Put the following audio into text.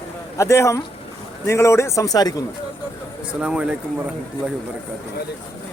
അദ്ദേഹം നിങ്ങളോട് സംസാരിക്കുന്നു. അസ്സലാമു അലൈക്കും വറഹ്മത്തുള്ളാഹി വബറകാതുഹു.